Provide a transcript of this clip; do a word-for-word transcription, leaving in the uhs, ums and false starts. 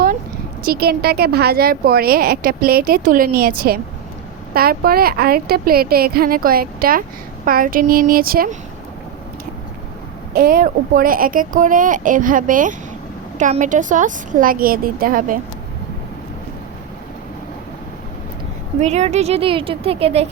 চিকেনটাকে ভাজার পরে একটা প্লেটে তুলে নিয়েছে। তারপরে আরেকটা প্লেটে এখানে কয়েকটা পাউরুটি নিয়ে নিয়েছে। এর উপরে এক এক করে এভাবে টমেটো সস লাগিয়ে দিতে হবে। ভিডিওটি যদি ইউটিউব থেকে দেখে।